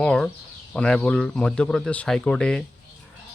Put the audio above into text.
Honourable Madhya Pradesh হাইকোৰ্টে।